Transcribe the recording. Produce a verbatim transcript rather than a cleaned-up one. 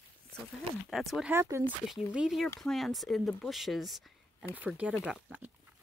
So that, that's what happens if you leave your plants in the bushes and forget about them.